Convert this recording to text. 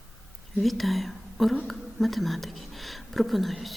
Вітаю! Урок математики. Пропоную.